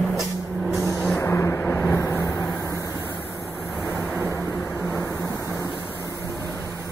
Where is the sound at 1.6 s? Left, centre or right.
Left.